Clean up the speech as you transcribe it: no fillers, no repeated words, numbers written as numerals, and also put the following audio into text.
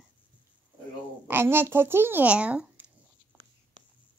I know, but I'm not touching you.